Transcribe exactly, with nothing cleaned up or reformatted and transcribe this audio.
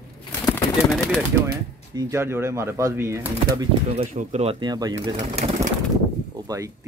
चिट्टे मैंने भी रखे हुए हैं, तीन चार जोड़े हमारे पास भी हैं, इनका भी चिट्टों का शौक करवाते हैं भाइयों के साथ। ओ भाई।